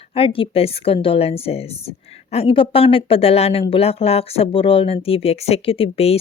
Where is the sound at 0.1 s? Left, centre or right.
Left.